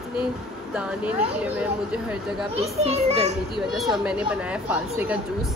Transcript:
इतने दाने निकले हुए हैं मुझे हर जगह पे, सिर्फ गर्मी की वजह से। और मैंने बनाया फालसे का जूस।